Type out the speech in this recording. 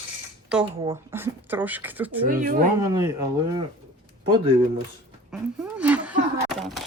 Того. Трошки тут. Він зламаний, але подивимось. Так.